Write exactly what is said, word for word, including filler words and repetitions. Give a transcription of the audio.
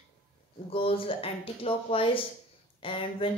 goes anti-clockwise, and when